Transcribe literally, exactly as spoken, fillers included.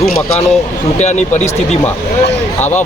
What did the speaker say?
મકાનો તૂટ્યાની પરિસ્થિતિમાં આવા.